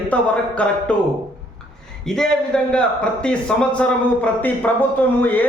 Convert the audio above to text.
ఎంతవరకు కరెక్టు? ఇదే విధంగా ప్రతి సంవత్సరము ప్రతి ప్రభుత్వము ఏ